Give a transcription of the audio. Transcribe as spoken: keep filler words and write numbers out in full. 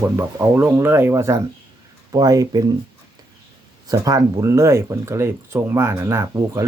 เพิ่นบอกเอาลงเลยว่าซั่น ปล่อยเป็น สะพานบุญเลยเพิ่นก็เลยส่งมาน่ะนะปู่ก็